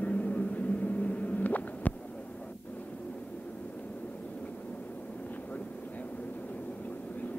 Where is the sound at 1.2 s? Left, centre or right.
Left.